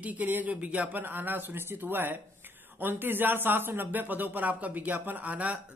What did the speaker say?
के लिए जो विज्ञापन आना सुनिश्चित हुआ है, 29,790 पदों पर आपका विज्ञापन आना।